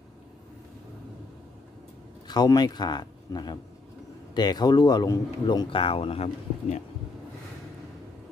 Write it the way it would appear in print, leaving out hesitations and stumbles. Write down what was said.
เขาไม่ขาดนะครับ แต่เขารั่วลงกาวนะครับ เนี่ย